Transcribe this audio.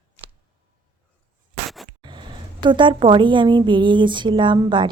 তো তারপরেই আমি বেরিয়ে গেছিলাম বাড়ি।